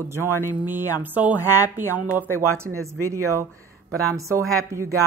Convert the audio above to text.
Joining me. I'm so happy. I don't know if they're watching this video, but I'm so happy you guys.